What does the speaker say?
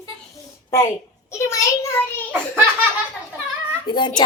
ತಾಯಿ. ಇದು. ಇದೊಂದು.